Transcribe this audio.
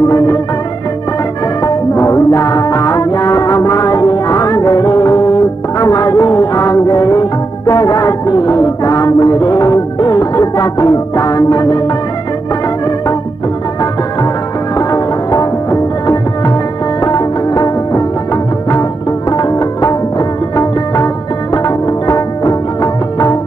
મૌલા આવ્યા અમારે આંગણે, અમારે આંગણે, કરાચી ગામ રે, દેશ પાકિસ્તાન.